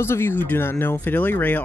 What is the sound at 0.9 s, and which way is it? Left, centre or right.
Speech, left.